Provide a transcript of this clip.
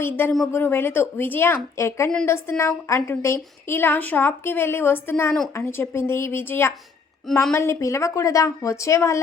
ఇద్దరు ముగ్గురు వెళుతూ విజయ ఎక్కడి నుండి వస్తున్నావు అంటుంటే ఇలా షాప్కి వెళ్ళి వస్తున్నాను అని చెప్పింది విజయ. మమ్మల్ని పిలవకూడదా, వచ్చేవాళ్ళ?